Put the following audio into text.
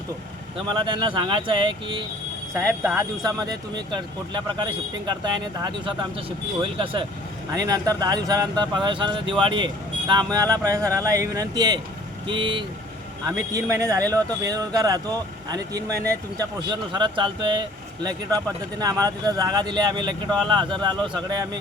तर मला त्यांना सांगायचं आहे की साहेब, 10 दिवसामध्ये तुम्ही कुठल्या प्रकारे शिफ्टिंग करताय आणि 10 दिवसात आमचं शिफ्टिंग होईल कसं? आणि नंतर 10 दिवसानंतर, 15 दिवसानंतर दिवाळी आहे. तर आम्हाला प्रशासनाला ही विनंती आहे की आम्ही 3 महिने झालेलो होतो बेरोजगार राहतो आणि 3 महिने तुमच्या प्रोसिजरनुसारच चालतो आहे. लकी ड्रॉ पद्धतीने आम्हाला तिथं जागा दिली, आम्ही लकी ड्रॉला हजर राहिलो सगळे आम्ही.